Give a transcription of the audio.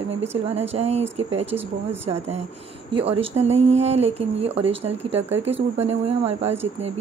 में भी सिलवाना चाहें। इसके पैचेस बहुत ज़्यादा हैं। ये ओरिजिनल नहीं है, लेकिन ये ओरिजिनल की टक्कर के सूट बने हुए हैं हमारे पास जितने भी।